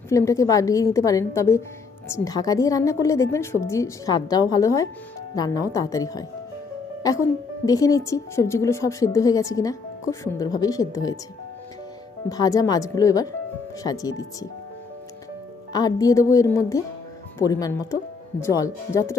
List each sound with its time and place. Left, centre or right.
0.1 s a woman's voice: centre
12.3 s a woman's voice: centre
15.7 s a woman's voice: centre